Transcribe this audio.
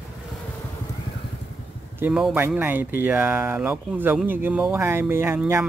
Cái mẫu bánh này thì nó cũng giống như cái mẫu 25.